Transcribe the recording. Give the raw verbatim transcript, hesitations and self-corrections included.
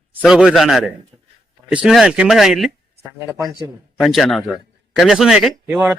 सर्व गोळीत राहणार आहे. इसमी किंमत सांगितली? सांगायला पंच्याण्णव. पंच्याण्णव हजार. कमी जास्त नाही काही? व्यवहारात.